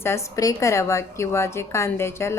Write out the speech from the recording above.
Spray करावा किंवा जे कांद्याच्या.